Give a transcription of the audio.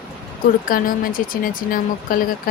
కుడకను మంచి చిన్న చిన్న ముక్కలుగా.